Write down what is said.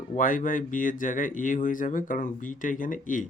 Y by B এর জায়গায় এ হয়ে যাবে, কারণ বিটা এখানে এ।